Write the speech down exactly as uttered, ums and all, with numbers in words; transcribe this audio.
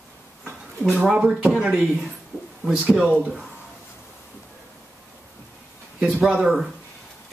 When Robert Kennedy was killed, his brother